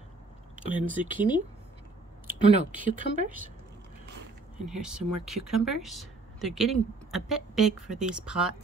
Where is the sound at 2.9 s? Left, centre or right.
Right.